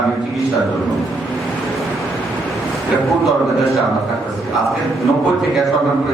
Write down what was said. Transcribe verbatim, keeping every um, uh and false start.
চিকিৎসার জন্য। এটা কোন ধরনের দেশে আমরা থাকতেছি? আজকে নব্বই থেকে একশো।